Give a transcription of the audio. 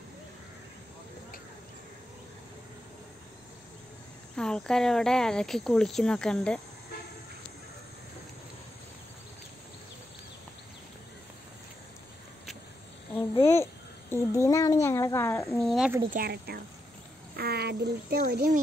ആൾക്കാരവിടെ അലക്കി കുളിക്കുന്നൊക്കെ ഉണ്ട്. ഇതിന്നാണ് ഞങ്ങൾ മീനെ പിടിക്കാറ് കേട്ടോ. അതിലത്തെ ഒരു മീൻ.